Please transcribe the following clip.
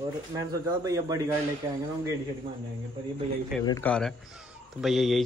और मैंने सोचा था भैया बड़ी गाड़ी लेके आएंगे तो हम गेड़ी शेड़ी मान जाएंगे, पर ये भैया की फेवरेट कार है तो भैया यही।